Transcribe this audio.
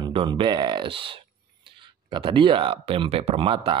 Donbass. Kata dia, pempek Permata.